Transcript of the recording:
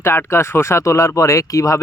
টাটকা শসা তোলার পরে কীভাবে।